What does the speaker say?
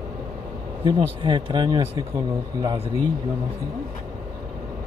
Yo no sé, extraño ese color, ladrillo, no sé.